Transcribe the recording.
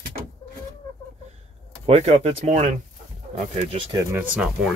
Wake up, it's morning. Okay, just kidding, it's not morning.